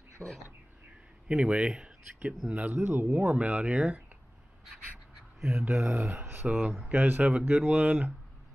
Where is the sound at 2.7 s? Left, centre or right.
Right.